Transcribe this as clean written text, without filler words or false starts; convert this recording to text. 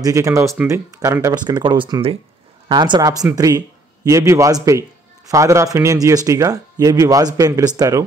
GK కింద వస్తుంది, current affairs కింద కూడా వస్తుంది. Answer option 3 AB Vajpayee. Father of Indian జీఎస్టీగా AB Vajpayee అని పిలుస్తారు.